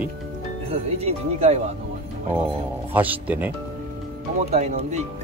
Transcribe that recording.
そうですね、1日2回は登りますよ。走ってね。重たいので1